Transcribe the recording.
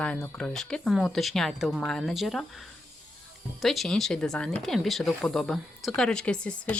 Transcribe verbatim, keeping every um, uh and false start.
Кришки, тому уточняйте у менеджера той чи інший дизайн, який вам більше до вподоби. Цукерочки всі свіжі.